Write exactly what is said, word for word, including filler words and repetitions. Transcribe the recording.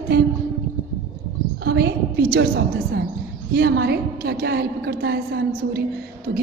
हैं। अब है features of the सन, ये हमारे क्या क्या हेल्प करता है सन, सूर्य। तो।